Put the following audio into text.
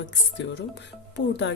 istiyorum. Burada.